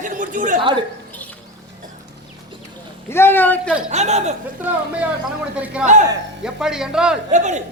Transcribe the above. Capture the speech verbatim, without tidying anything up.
முடிச்சு விடு. காடு. இதே நேரத்தில் ஆமா ஆமா. சித்ரா அம்மையார் பணம் கொடுத்திருக்கிறார். எப்படி என்றால் எப்படி?